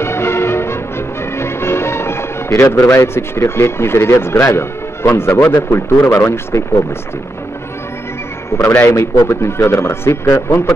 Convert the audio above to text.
Вперед вырывается четырехлетний жеребец Гравер, конзавода «Культура Воронежской области». Управляемый опытным Федором Рассыпко, он